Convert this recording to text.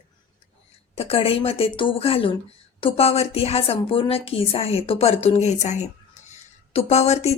तर कढईमध्ये तूप घालून तुपावरती हा संपूर्ण किस आहे तो परतून घ्यायचा आहे. तुपावरती.